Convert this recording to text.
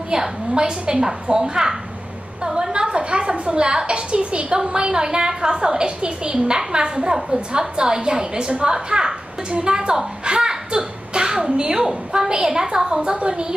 เนี่ยไม่ใช่เป็นแบบโค้งค่ะ แต่ว่านอกจากค่ายซัมซุงแล้ว HTC ก็ไม่น้อยหน้าเขาส่ง HTC Max มาสำหรับคนชอบจอใหญ่โดยเฉพาะค่ะมือถือหน้าจอ 5.9 นิ้ว ความละเอียดหน้าจอของเจ้าตัวนี้